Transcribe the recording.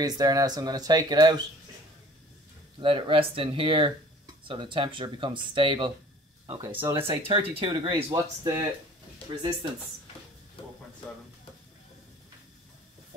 There now, so I'm going to take it out, let it rest in here so the temperature becomes stable. Okay, so let's say 32 degrees. What's the resistance? 4.7.